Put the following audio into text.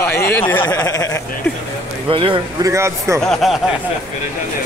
Ele. Valeu, obrigado, senhor.